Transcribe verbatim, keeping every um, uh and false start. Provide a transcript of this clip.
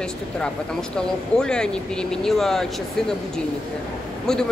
шесть утра, потому что лох Оля не переменила часы на будильнике. Мы думали,